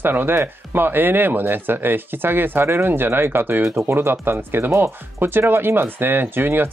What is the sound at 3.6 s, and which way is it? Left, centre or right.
Speech, right.